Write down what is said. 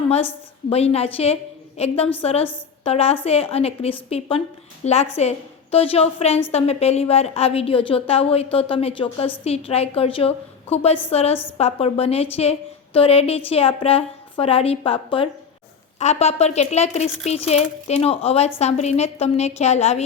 મસ્ત બન્યા છે, એકદમ સરસ તળાશે અને ક્રિસ્પી પણ લાગશે. તો જો ફ્રેન્ડ્સ, તમે પહેલીવાર આ વિડીયો જોતા હોય તો તમે ચોક્કસથી ટ્રાય કરજો, ખૂબ જ સરસ પાપડ બને છે. તો રેડી છે આપણા ફરાળી પાપડ. આ પાપડ કેટલા ક્રિસ્પી છે તેનો અવાજ સાંભળીને જ તમને ખ્યાલ આવી.